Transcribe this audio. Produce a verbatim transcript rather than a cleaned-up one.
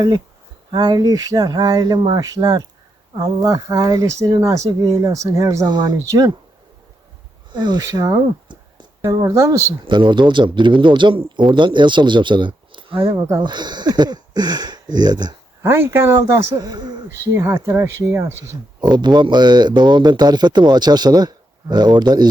Hayırlı, hayırlı işler, hayırlı maaşlar. Allah hayırlısını nasip eylesin her zaman için. E uşağım, sen orada mısın? Ben orada olacağım. Dürbünde olacağım. Oradan el salacağım sana. Hadi bakalım. İyi hadi. Hangi kanaldasın? Şey, hatıra şeyi açacağım. O babam, e, babam ben tarif ettim, o açar sana. E, oradan.